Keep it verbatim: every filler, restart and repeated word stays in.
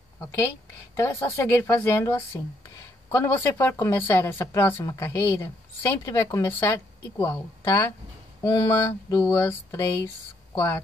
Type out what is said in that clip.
Ok? Então é só seguir fazendo assim. Quando você for começar essa próxima carreira, sempre vai começar igual, tá? Uma, duas, três, quatro.